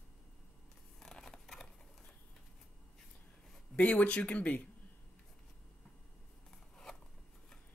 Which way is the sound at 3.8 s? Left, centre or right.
Left.